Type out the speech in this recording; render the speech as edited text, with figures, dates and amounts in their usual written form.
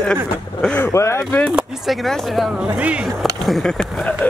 What happened? He's taking that shit out on me.